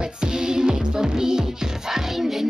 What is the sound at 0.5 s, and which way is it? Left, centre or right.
Music, right.